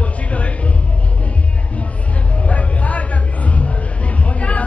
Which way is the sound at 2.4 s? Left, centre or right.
Left.